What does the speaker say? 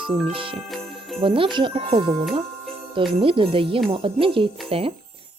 Суміші. Вона вже охолола, тож ми додаємо одне яйце.